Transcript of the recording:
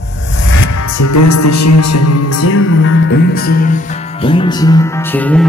Tsigasty shenshani zema, Benji, Benji.